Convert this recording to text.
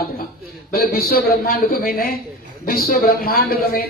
बोले विश्व ब्रह्मांड को मैंने, विश्व ब्रह्मांड को।